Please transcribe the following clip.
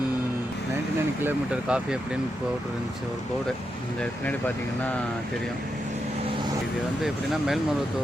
99 kilometre coffee அப்படின்னு போட்டு இருந்துச்சு ஒரு போர்டு. இந்த பின்னாடி பார்த்தீங்கன்னா தெரியும். இது வந்து எப்படின்னா மேல்மருவத்தூர்.